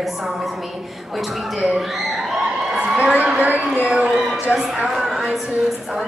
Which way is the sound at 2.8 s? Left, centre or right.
Centre.